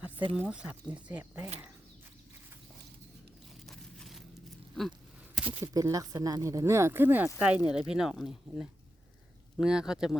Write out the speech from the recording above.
ผัดใส่หมูสับนี่แซ่บได้อะ มันสิเป็นลักษณะนี้แหละเนื้อคือเนื้อไก่เนี่ยแหละพี่น้องนี่เห็นไหม เนื้อเขาจะเหมือน